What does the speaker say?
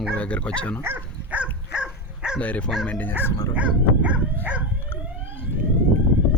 దగ్గరకు వచ్చాను. Dairy farm maintain చేస్తున్నారు.